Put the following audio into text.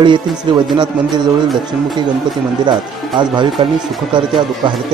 येथील श्री वैद्यनाथ मंदिर जवळील दक्षिणमुखी गणपती मंदिरात आज भाविकांनी सुखकर्त्या दुःखहर्त्या.